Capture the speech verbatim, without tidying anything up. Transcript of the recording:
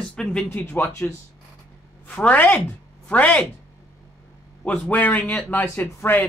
Brisbane Vintage Watches. Fred, Fred was wearing it, and I said, Fred,